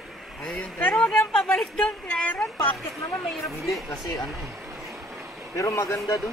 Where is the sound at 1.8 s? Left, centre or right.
Left.